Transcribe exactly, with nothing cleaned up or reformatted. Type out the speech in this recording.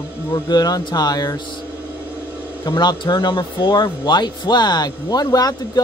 We're good on tires. Coming up turn number four, white flag. One lap to go.